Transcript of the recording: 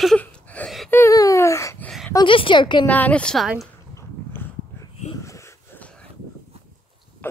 I'm just joking, man, it's fine.